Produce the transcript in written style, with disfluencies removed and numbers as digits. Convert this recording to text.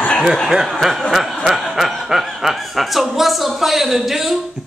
So what's a player to do?